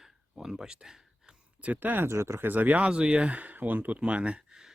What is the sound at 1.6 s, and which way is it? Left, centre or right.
Speech, right.